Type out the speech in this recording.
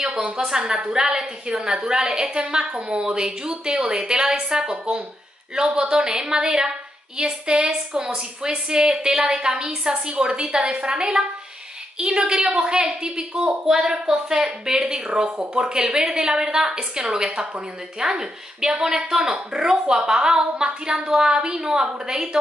Con cosas naturales, tejidos naturales. Este es más como de yute o de tela de saco con los botones en madera, y este es como si fuese tela de camisa así gordita de franela. Y no he querido coger el típico cuadro escocés verde y rojo, porque el verde la verdad es que no lo voy a estar poniendo este año. Voy a poner tonos rojo apagado, más tirando a vino, a burdeíto.